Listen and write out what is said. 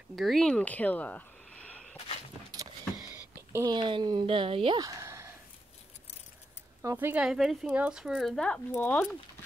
Green Killa. And yeah. I don't think I have anything else for that vlog.